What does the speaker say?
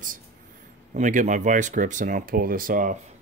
Let me get my vice grips and I'll pull this off.